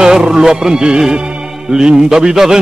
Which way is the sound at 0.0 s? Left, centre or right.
Centre.